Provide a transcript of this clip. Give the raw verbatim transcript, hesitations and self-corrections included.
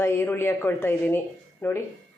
ಈರುಳ್ಳಿ ಹಾಕ್ಕೊಳ್ತಾ ಇದ್ದೀನಿ ನೋಡಿ.